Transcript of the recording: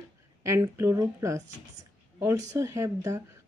And chloroplasts also have the